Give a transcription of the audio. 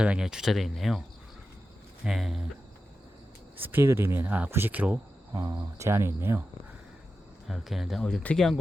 주차장에 주차되어 있네요. 예, speed limit, 90km 제한이 있네요. 이렇게 했는데 좀 특이한.